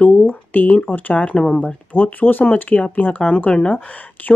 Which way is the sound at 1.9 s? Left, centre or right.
Left.